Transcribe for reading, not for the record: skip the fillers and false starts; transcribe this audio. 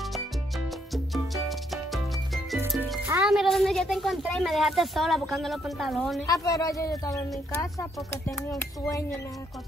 Ah, mira dónde yo te encontré y me dejaste sola buscando los pantalones. Ah, pero yo estaba en mi casa porque tenía un sueño y me acosté.